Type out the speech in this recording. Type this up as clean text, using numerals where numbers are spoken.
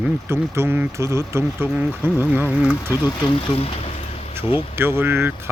뚱뚱 두두뚱뚱 흥흥흥 두두뚱뚱. 족격을.